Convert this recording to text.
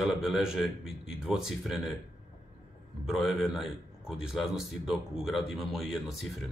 Sela beleže i dvocifrene brojeve kod izlaznosti, dok u gradu imamo i jednocifrene.